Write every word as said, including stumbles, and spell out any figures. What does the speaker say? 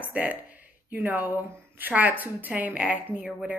That, you know, try to tame acne or whatever.